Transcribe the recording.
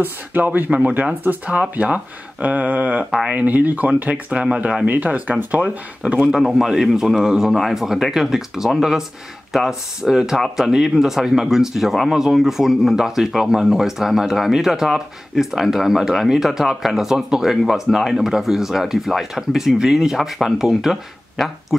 Glaube ich, mein modernstes Tarp, ja. Ein Helikon-Tex 3x3 Meter ist ganz toll. Darunter nochmal eben so eine einfache Decke, nichts Besonderes. Das Tarp daneben, das habe ich mal günstig auf Amazon gefunden und dachte, ich brauche mal ein neues 3x3 Meter Tarp. Ist ein 3x3 Meter Tarp, kann das sonst noch irgendwas? Nein, aber dafür ist es relativ leicht. Hat ein bisschen wenig Abspannpunkte. Ja, gut.